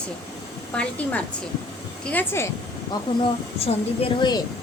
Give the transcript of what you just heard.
পাল্টি মারছে, ঠিক আছে? কখনো সন্দীপের হয়ে।